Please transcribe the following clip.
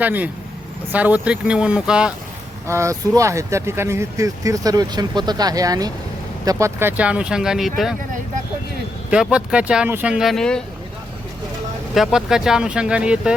ठिकाणी सार्वत्रिक निवडणुका सुरू आहेत. त्या ठिकाणी हे स्थिर सर्वेक्षण पथक आहे आणि त्या पथकाच्या अनुषंगाने इथं.